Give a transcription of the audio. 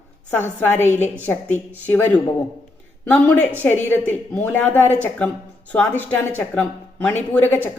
സഹസ്രാരയിലെ ശക്തി ശിവരൂപവും. നമ്മുടെ ശരീരത്തിൽ മൂലാധാര ചക്രം, സ്വാധിഷ്ഠാന ചക്രം, മണിപൂരക ചക്രം.